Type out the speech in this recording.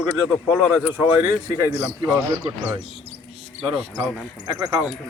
যত ফলোয়ার আছে সবাই রে শিখাই দিলাম কিভাবে বের করতে হয়। ধরো খাও, একটা খাও।